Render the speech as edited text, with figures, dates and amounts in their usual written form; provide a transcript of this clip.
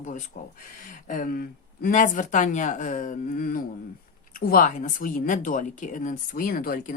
Обов'язково. Не звертання ну, уваги на свої недоліки,